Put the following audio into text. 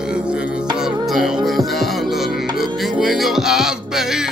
It's all the time waste. I love to look you in your eyes, baby.